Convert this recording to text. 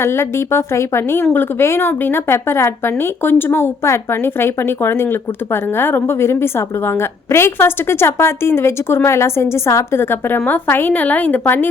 நல்லா டீப்பாக ஃப்ரை பண்ணி உங்களுக்கு வேணும் அப்படின்னா பெப்பர் ஆட் பண்ணி கொஞ்சமாக உப்பு ஆட் பண்ணி ஃப்ரை பண்ணி குழந்தைங்களுக்கு கொடுத்து பாருங்கள், ரொம்ப விரும்பி சாப்பிடுவாங்க. பிரேக்ஃபாஸ்ட்டுக்கு சப்பாத்தி இந்த வெஜ் குருமா எல்லாம் செஞ்சு சாப்பிட்டதுக்கப்புறமா ஃபைனலாக இந்த பன்னீர்.